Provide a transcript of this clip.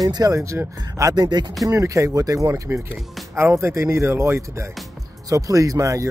Intelligent. I think they can communicate what they want to communicate. I don't think they need a lawyer today. So please mind your